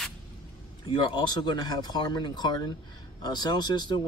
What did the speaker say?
You are also going to have Harman and Kardon sound system.